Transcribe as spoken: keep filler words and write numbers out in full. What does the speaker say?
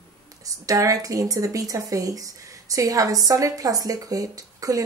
directly into the beater face. So you have a solid plus liquid cooling.